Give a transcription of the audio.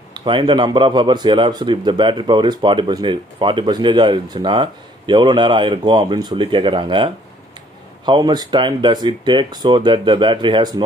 Find the number of hours elapsed if the battery power is 40%. 40% இருந்துச்சுன்னா எவ்வளோ நேரம் ஆயிருக்கும் அப்படின்னு சொல்லி கேட்குறாங்க. How much time does it take so that the battery has no